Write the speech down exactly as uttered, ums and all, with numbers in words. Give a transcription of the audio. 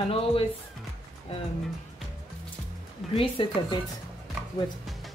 Can always um, grease it a bit with.